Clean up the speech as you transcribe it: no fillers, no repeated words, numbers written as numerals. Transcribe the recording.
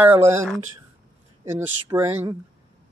Ireland in the spring.